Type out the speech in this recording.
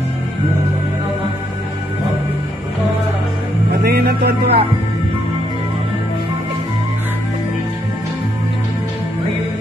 Patingin ng tuwan-tuwa.